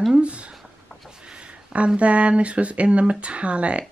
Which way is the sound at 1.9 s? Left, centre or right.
Right.